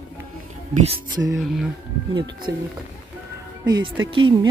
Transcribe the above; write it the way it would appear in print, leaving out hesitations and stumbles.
Бесценно. Нету ценника. Есть такие.